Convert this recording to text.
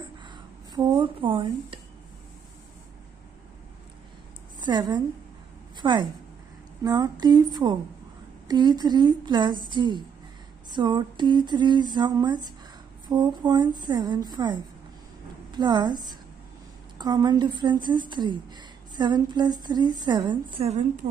4.75. Now T4, T3 plus G. So T3 is how much? 4.75 plus common difference is 3. 7 plus 3, 7, 7.